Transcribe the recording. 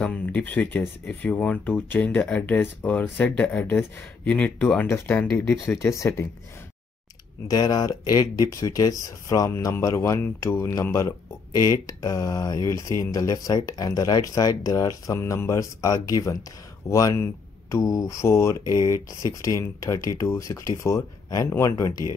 Some dip switches. If you want to change the address or set the address, you need to understand the dip switches setting. There are 8 dip switches from number 1 to number 8. You will see in the left side, and the right side there are some numbers are given: 1, 2, 4, 8, 16, 32, 64 and 128.